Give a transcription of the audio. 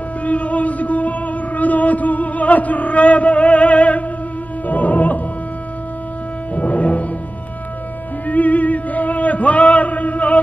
Lo sguardo tuo tremendo, di te parla.